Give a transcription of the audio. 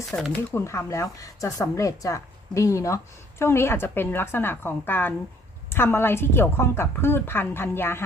เสริมที่คุณทำแล้วจะสำเร็จจะดีเนาะช่วงนี้อาจจะเป็นลักษณะของการทำอะไรที่เกี่ยวข้องกับพืชพันธุ์ธัญญาห